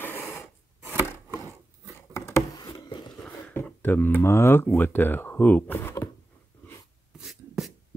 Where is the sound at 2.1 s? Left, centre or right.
Left.